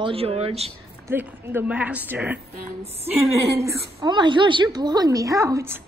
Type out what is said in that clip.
Paul George, the master. Ben Simmons. Oh my gosh, you're blowing me out.